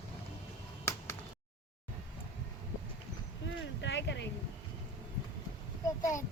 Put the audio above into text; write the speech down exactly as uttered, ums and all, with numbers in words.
हम्म ट्राय करायची.